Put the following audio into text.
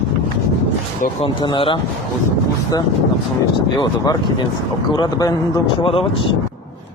Do kontenera, bo są puste. Tam są jeszcze dwie ładowarki, więc akurat będą się ładować.